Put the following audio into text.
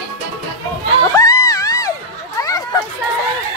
Abay! Ayan!